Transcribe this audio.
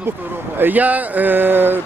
Я.